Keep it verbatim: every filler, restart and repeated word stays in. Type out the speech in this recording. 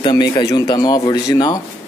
Também com a junta nova original.